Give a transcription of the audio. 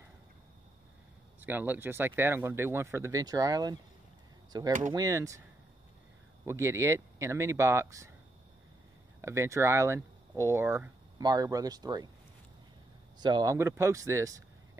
It's going to look just like that. I'm going to do one for the Adventure Island. So whoever wins will get it in a mini box, Adventure Island or Mario Brothers 3. So I'm going to post this.